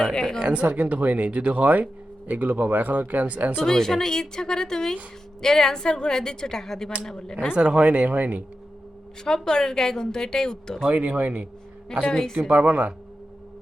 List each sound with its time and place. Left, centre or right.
0.0 s a woman's voice: centre
0.4 s speech: right
3.6 s a woman's voice: centre
7.5 s speech: right
9.2 s a woman's voice: centre
10.8 s speech: right
12.5 s speech: right